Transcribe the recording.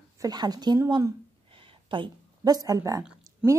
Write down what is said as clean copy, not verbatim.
في الحالتين 1. طيب بسأل بقى مين.